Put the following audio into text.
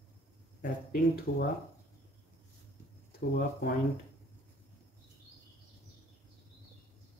Acting through a point.